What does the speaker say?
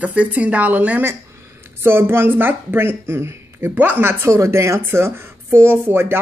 The $15 limit. So it brought my total down to $404.